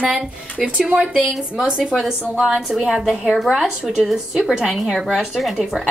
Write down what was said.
Then we have two more things, mostly for the salon. So we have the hairbrush, which is a super tiny hairbrush. They're going to take